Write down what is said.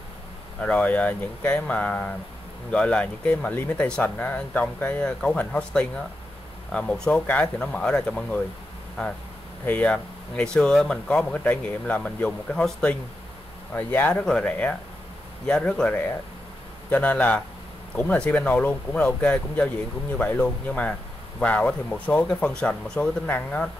Rồi những cái mà gọi là những cái mà limitation á, trong cái cấu hình hosting á, một số cái thì nó mở ra cho mọi người. Thì ngày xưa mình có một cái trải nghiệm là mình dùng một cái hosting giá rất là rẻ, giá rất là rẻ, cho nên là cũng là cPanel luôn, cũng là ok, cũng giao diện cũng như vậy luôn, nhưng mà vào thì một số cái function, một số cái tính năng đó.